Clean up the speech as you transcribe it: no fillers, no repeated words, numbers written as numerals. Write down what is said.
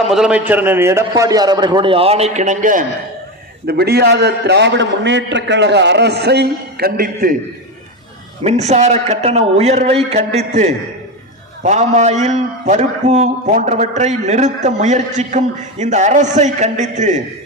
முதலமைச்சர் எடப்பாடியார் அவர்களுடைய ஆணைக்கிணங்க இந்த விடியாத திராவிட முன்னேற்ற கழக அரசை கண்டித்து, மின்சார கட்டண உயர்வை கண்டித்து, பாமாயில், பருப்பு போன்றவற்றை நிறுத்த முயற்சிக்கும் இந்த அரசை கண்டித்து.